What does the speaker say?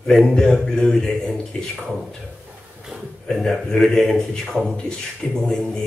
Wenn der Blöde endlich kommt. Wenn der Blöde endlich kommt, ist Stimmung in